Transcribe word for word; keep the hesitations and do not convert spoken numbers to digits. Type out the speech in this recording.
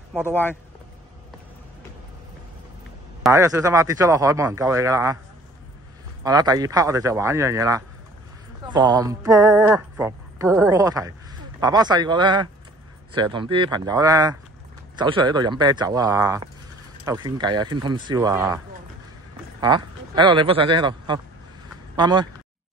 Model Y。嗱，呢個小心啊，跌咗落海冇人救你噶啦啊！好啦，第二 part 我哋就玩呢樣嘢啦，防波防波堤。爸爸細個咧，成日同啲朋友咧走出嚟呢度飲啤酒啊，喺度傾偈啊，傾通宵啊，嚇！喺度你幅相先喺度，好，媽妹。